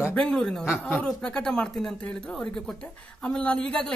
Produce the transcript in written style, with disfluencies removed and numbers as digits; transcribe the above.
ಬೆಂಗಳೂರಿನವರು. ಅವರು ಪ್ರಕಟ ಮಾಡ್ತೀನಿ ಅಂತ ಹೇಳಿದ್ರು, ಅವರಿಗೆ ಕೊಟ್ಟೆ. ಆಮೇಲೆ ನಾನು ಈಗಾಗಲೇ.